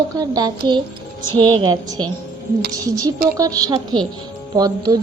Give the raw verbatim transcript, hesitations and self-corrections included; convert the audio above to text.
পোকার ডাকে ছেয়ে গেছে। ঝিঝি পোকার সাথে পদ্ম।